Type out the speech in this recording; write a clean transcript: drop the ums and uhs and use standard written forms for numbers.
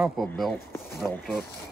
Grandpa built it.